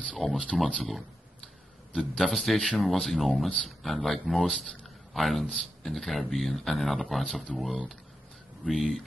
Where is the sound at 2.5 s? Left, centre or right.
Centre.